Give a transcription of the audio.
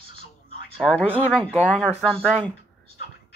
Are we even going or something?